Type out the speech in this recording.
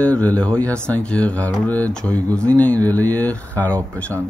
رله هایی هستن که قرار جایگزین این رله خراب بشن.